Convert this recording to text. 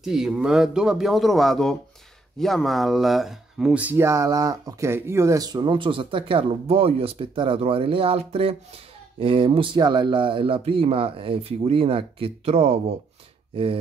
Team, dove abbiamo trovato Jamal Musiala. Ok, io adesso non so se attaccarlo, voglio aspettare a trovare le altre. Musiala è la prima figurina che trovo.